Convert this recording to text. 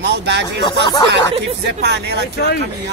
Maldade, hein, rapaziada. Quem fizer panela aqui na caminhada.